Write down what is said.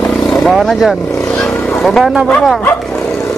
Baba na dyan. Baba na, baba.